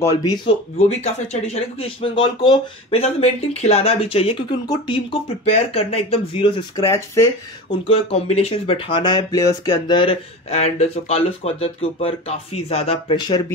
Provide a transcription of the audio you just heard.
भी। सो वो भी काफी अच्छा डिसीजन है, क्योंकि ईस्ट बंगाल को मेरे हिसाब से मेन टीम खिलाना भी चाहिए, क्योंकि उनको टीम को प्रिपेयर करना है एकदम जीरो से, स्क्रैच से, उनको कॉम्बिनेशंस बैठाना है प्लेयर्स के अंदर। एंड सो कार्लोस कुआद्रात के ऊपर काफी ज्यादा प्रेशर भी।